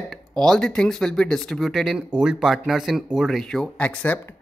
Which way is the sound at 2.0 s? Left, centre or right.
Centre.